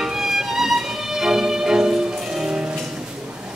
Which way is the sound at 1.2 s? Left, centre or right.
Centre.